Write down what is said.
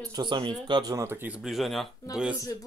Czasami w kadrze na takich zbliżeniach, bo jest.